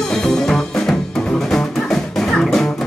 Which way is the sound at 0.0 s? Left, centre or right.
Centre.